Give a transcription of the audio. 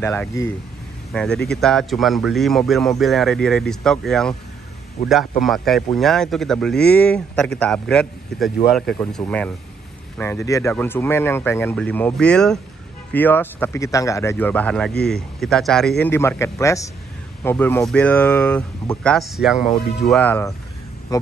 Ada lagi. Nah, jadi kita cuman beli mobil-mobil yang ready-ready stock yang udah pemakai punya, itu kita beli, ntar kita upgrade, kita jual ke konsumen. Nah, jadi ada konsumen yang pengen beli mobil Vios, tapi kita nggak ada jual bahan lagi. Kita cariin di marketplace mobil-mobil bekas yang mau dijual.